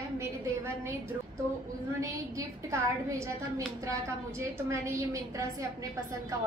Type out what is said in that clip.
मेरे देवर ने तो उन्होंने गिफ्ट कार्ड भेजा था मिंत्रा का मुझे, तो मैंने ये मिंत्रा से अपने पसंद का।